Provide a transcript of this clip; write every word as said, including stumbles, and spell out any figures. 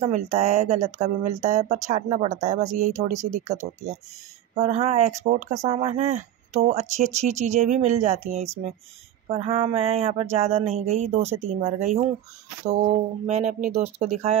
का मिलता है, गलत का भी मिलता है, पर छाँटना पड़ता है, बस यही थोड़ी सी दिक्कत होती है। पर हाँ, एक्सपोर्ट का सामान है तो अच्छी अच्छी चीज़ें भी मिल जाती हैं इसमें। पर हाँ, मैं यहाँ पर ज़्यादा नहीं गई, दो से तीन बार गई हूँ। तो मैंने अपनी दोस्त को दिखाया।